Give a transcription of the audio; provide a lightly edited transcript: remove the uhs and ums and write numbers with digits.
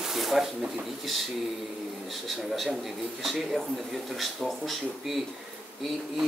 Και υπάρχει με τη διοίκηση, σε συνεργασία με τη διοίκηση, έχουμε δύο-τρεις στόχους οι οποίοι ή